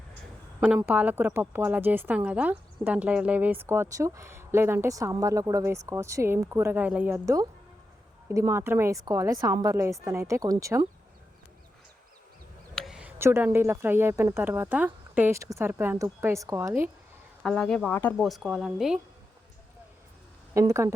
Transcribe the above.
మనం పాలకూర పప్పు అలా చేస్తాం కదా, దాంట్లో ఇలా వేసుకోవచ్చు, లేదంటే సాంబార్లో కూడా వేసుకోవచ్చు. ఏం కూరగాయలు వేయద్దు, ఇది మాత్రమే వేసుకోవాలి. సాంబార్లో వేస్తానైతే కొంచెం. చూడండి, ఇలా ఫ్రై అయిపోయిన తర్వాత టేస్ట్కి సరిపోయేంత ఉప్పు వేసుకోవాలి. అలాగే వాటర్ పోసుకోవాలండి, ఎందుకంటే.